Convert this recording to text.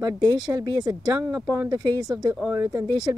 But they shall be as a dung upon the face of the earth, and they shall